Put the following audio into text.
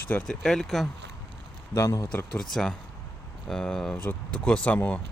Четвертий Елька даного тракторця, вже такого самого.